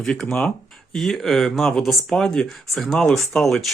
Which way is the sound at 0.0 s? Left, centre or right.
Centre.